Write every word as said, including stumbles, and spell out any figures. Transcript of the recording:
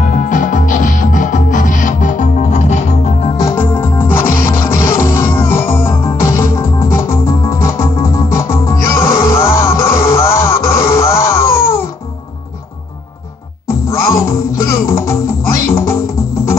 Round two, fight!